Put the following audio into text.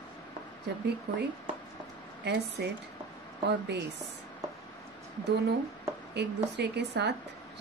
जब भी कोई एसिड और बेस दोनों एक दूसरे के साथ।